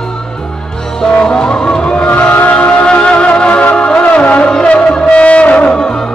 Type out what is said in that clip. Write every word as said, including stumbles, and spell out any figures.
Tổ quốc yêu thương.